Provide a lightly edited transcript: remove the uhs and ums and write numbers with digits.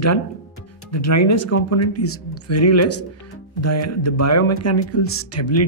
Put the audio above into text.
Done. The dryness component is very less. The biomechanical stability.